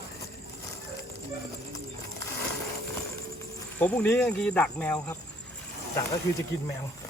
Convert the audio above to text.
ผมพวกนี้ก็คือดักแมวครับ ดักก็คือจะกินแมว